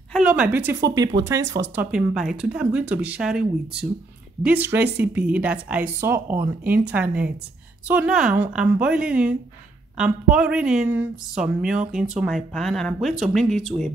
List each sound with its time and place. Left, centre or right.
0.1 s a woman's voice: centre
1.8 s a woman's voice: centre